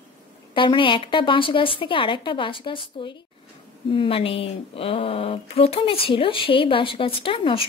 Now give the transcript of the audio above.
তার মানে একটা বাঁশ গাছ থেকে আর একটা বাঁশ গাছ তৈরি, মানে প্রথমে ছিল সেই বাঁশ গাছটা নষ্ট।